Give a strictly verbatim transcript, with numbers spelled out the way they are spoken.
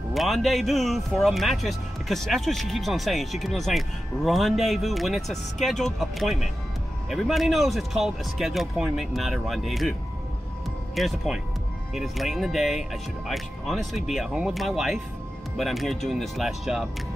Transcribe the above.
Rendezvous for a mattress, because that's what she keeps on saying. She keeps on saying rendezvous when it's a scheduled appointment. Everybody knows it's called a scheduled appointment, not a rendezvous. Here's the point. It is late in the day. I should, I should honestly be at home with my wife, but I'm here doing this last job.